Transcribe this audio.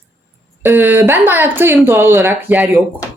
Ben de ayaktayım doğal olarak, yer yok.